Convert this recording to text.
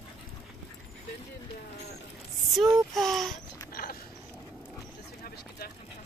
Super. Deswegen habe ich gedacht, dann